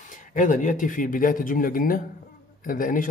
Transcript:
أيضا يأتي في بداية الجملة قلنا the initial.